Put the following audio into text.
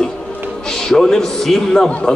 Що не всім нам.